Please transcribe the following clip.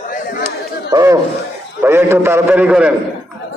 ও ভাই, একটু তাড়াতাড়ি করেন।